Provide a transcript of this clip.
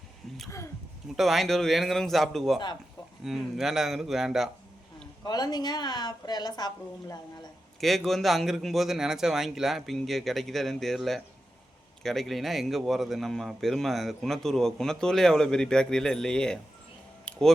முட்டை வாங்கிட்டு வர வேணுங்கிறவங்க சாப்பிட்டுக்குவோம். சாப்பிட்டுக்குவோம். வேண்டாங்கிறதுக்கு வேண்டாம். குழந்தைங்க அப்புறம் எல்லாம் சாப்பிடுவோம்ல, அதனால. கேக்கு வந்து அங்கே இருக்கும்போது நினச்சா வாங்கிக்கலாம். இப்போ இங்கே கிடைக்குதா இல்லைன்னு தெரியல. கிடைக்கலைன்னா எங்கே போகிறது? நம்ம பெருமை குணத்தூர்லேயே அவ்வளோ பெரிய பேக்கரியில் இல்லையே.